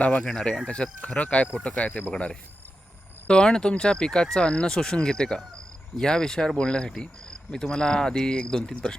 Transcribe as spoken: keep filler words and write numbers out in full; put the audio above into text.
आढावा घेणार आहे आणि त्याच्यात खरं काय, खोटं काय ते बघणार आहे. तण तुमच्या पिकाचं अन्न शोषून घेते का, या विषयावर बोलण्यासाठी मी तुम्हाला आधी एक दोन तीन प्रश्न.